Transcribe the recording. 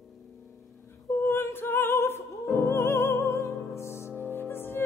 Und auf uns.